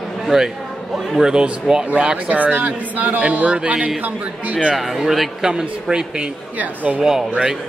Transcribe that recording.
Right. Where those rocks are, it's not all and where they unencumbered beach. Yeah, where they come and spray paint the wall, right?